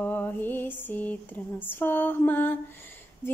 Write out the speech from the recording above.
Corre e se transforma.